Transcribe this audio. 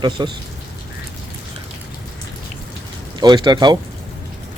Sauce, oyster খাও।